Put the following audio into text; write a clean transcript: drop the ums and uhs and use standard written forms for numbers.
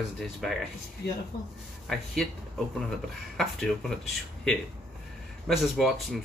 Presentation bag. It's beautiful. I hate opening it, but I have to open it to show you. Mrs. Watson.